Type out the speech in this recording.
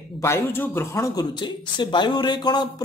ବାୟୁ ଯୋଉ ଗ୍ରହଣ କରୁଛେ, ସେ ବାୟୁରେ କ'ଣ?